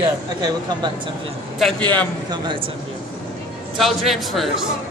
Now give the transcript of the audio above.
Okay, we'll come back at 10 p.m. 10 p.m. We'll come back at 10 p.m. Tell James first.